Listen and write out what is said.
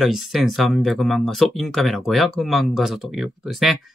1300万画素、インカメラ500万画素ということですね。